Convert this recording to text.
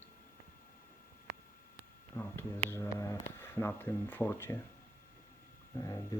O, tu jest, że na tym forcie.